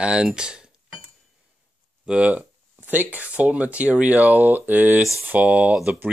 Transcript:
And the thick full material is for the